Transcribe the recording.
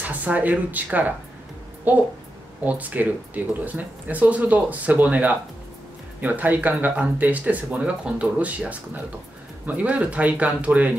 支える力をつけるっていうことですね。そうすると背骨が、要は体幹が安定して背骨がコントロールしやすくなると。いわゆる体幹トレーニング。